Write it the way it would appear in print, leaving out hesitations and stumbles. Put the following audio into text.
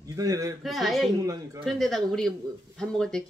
2단이래. 그래, 아예 소문나니까. 그런데다가 우리 밥 먹을 때.